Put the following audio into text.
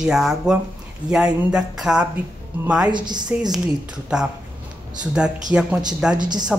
De água e ainda cabe mais de 6 litros, tá? Isso daqui, a quantidade de